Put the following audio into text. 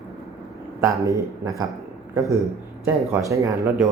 ตามนี้นะครับ ก็คือแจ้งขอใช้งานรถยนต์